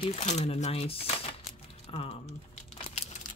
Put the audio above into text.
Do come in a nice